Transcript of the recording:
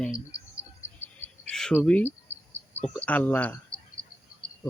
সবই আল্লাহ।